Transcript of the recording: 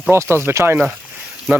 Просто звичайна.